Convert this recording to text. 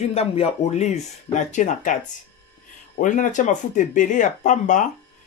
Ndambu ya olive natie na kati. Olinga natia mafuta ebele ya pamba.